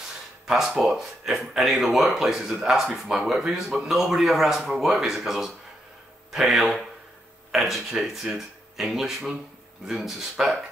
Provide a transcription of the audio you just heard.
Passport. If any of the workplaces had asked me for my work visa, but nobody ever asked me for a work visa because I was pale, educated Englishman. They didn't suspect.